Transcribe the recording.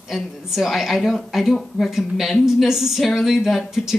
And so I don't recommend necessarily that particular.